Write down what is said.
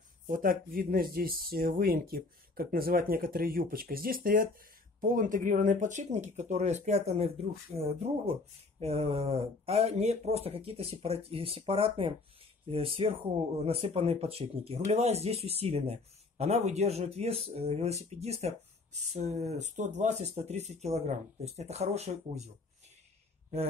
Вот так видно здесь выемки, как называют некоторые юбочка. Здесь стоят полуинтегрированные подшипники, которые спрятаны друг к другу, а не просто какие-то сепаратные сверху насыпанные подшипники. Рулевая здесь усиленная. Она выдерживает вес велосипедиста с 120-130 килограмм. То есть это хороший узел.